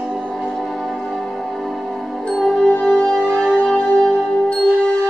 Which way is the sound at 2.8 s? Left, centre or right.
Centre.